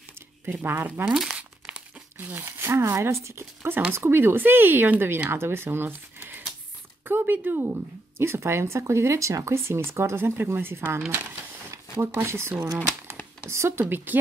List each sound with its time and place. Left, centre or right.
0.5 s speech: right
1.1 s speech: centre
1.7 s crumpling: right
2.1 s speech: right
2.8 s speech: right
8.2 s speech: right